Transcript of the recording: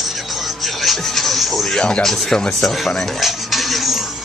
Oh my god, this film is so funny.